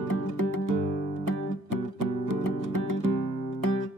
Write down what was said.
(no speech)